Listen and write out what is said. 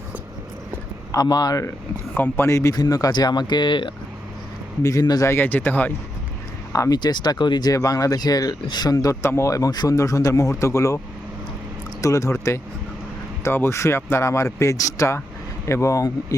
আমার কোম্পানির বিভিন্ন কাজে আমাকে বিভিন্ন জায়গায় যেতে হয়। আমি চেষ্টা করি যে বাংলাদেশের সুন্দরতম এবং সুন্দর সুন্দর মুহূর্তগুলো তুলে ধরতে। তো অবশ্যই আপনারা আমার পেজটা এবং।